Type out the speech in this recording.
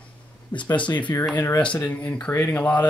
Especially if you're interested in creating a lot